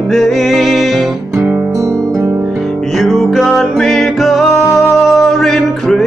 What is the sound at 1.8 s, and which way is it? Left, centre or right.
Guitar, right.